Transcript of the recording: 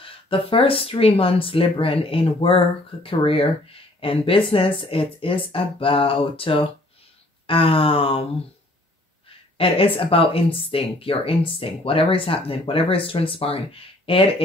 The first 3 months, Libran, in work, career, and business, it is about instinct, your instinct, whatever is happening, whatever is transpiring. It